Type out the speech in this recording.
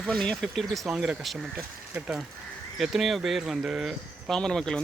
All நீ ஏன் 50 rupees வாங்குற கஸ்டமர்கிட்ட? கரெக்டாக எத்தனையோ பேர் வந்து பாமர மக்கள் வந்து.